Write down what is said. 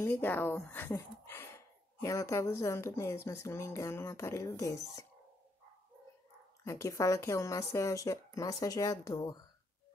Legal. E ela tava usando mesmo, se não me engano, um aparelho desse. Aqui fala que é um massageador.